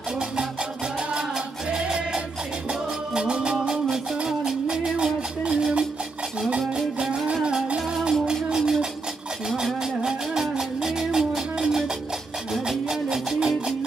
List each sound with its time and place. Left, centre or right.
1.7 s music: centre
7.7 s music: centre
10.0 s music: centre